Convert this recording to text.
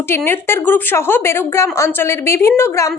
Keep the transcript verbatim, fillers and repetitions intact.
দুটি নৃত্যের গ্রুপ সহ বেরুগ্রাম অঞ্চলের বিভিন্ন গ্রাম।